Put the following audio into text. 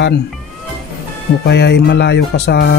O kaya ay malayo ka sa